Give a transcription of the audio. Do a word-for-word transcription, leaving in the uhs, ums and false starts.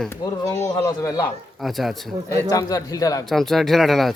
গরুর রঙও ভালো আছে ভাই, লাল। আচ্ছা আচ্ছা। এই চামচা ঢিলটা লাগবে। চামচা ঢেলা ঢেলা।